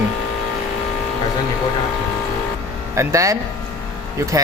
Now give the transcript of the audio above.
And then you can.